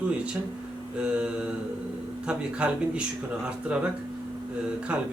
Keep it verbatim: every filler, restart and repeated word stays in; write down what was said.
için e, tabii kalbin iş yükünü arttırarak e, kalbin